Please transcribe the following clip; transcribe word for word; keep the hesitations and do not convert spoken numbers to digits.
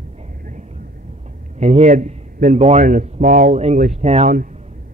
And he had been born in a small English town.